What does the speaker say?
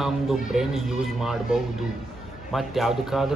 ನಮ್ಮದು brain use ಮಾಡಬಹುದು. ಮತ್ತು ಯಾವುದಕ್ಕಾದ್ರೂ.